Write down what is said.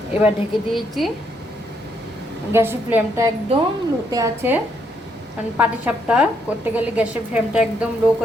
এবার ঢেকে দিয়েছি। গ্যাসের ফ্লেমটা একদম লোতে আছে, কারণ পাটিসাপটা করতে গেলে গ্যাসের ফ্লেমটা একদম লো।